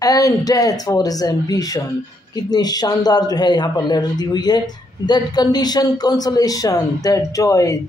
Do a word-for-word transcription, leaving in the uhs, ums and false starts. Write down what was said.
And death for his ambition. कितनी शानदार जो है यहाँ पर लेटर दी हुई है। That condition consolation, that joy.